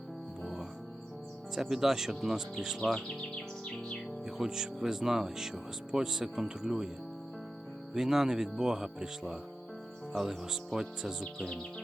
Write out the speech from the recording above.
Бога. Ця біда, що до нас прийшла, я хочу, щоб ви знали, що Господь все контролює. Війна не від Бога прийшла, але Господь це зупинить.